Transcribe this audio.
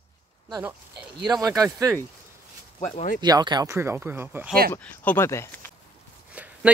No, not. You don't want to go through. Wet wipe. Yeah, okay, I'll prove it. I'll prove it. I'll prove it. Hold my beer. No.